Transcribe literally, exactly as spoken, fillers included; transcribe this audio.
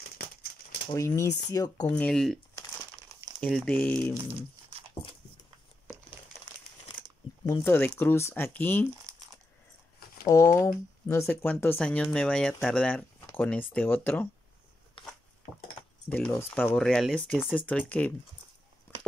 O inicio con el, el de punto de cruz aquí, o no sé cuántos años me vaya a tardar con este otro de los pavos reales, que este estoy que...